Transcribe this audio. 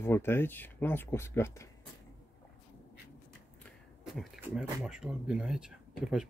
Volte aici, l-am scos, gata. Uite cum mi-a rămas și o albină aici. Ce faci?